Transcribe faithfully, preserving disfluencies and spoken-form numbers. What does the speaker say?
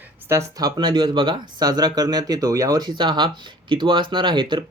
चा स्थापना दिवस बघा साजरा करण्यात येतो. यावर्षीचा हा कितवा असणार आहे? तर.